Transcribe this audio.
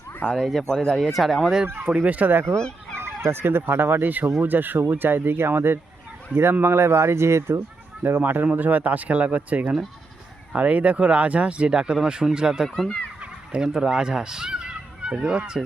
আর এই যে পলে দাঁড়িয়ে আছে। আর আমাদের পরিবেশটা দেখো, জাস্ট কিন্তু ফাটাফাটি সবুজ আর সবুজ চারিদিকে। আমাদের গ্রাম বাংলায় বাড়ি যেহেতু, দেখো মাঠের মধ্যে সবাই তাস খেলা করছে এখানে। আর এই দেখো রাজহাঁস, যে ডাকটা তোমরা শুনছিলে এতক্ষণ, এটা কিন্তু রাজহাঁস, দেখতে পাচ্ছ?